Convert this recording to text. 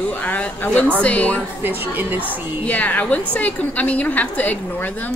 I wouldn't say more fish in the sea. Yeah, I wouldn't say. I mean, you don't have to ignore them.